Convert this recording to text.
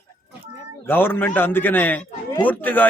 Government అందుకనే పూర్తిగా.